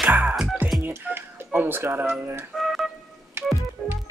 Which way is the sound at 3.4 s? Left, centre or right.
Right.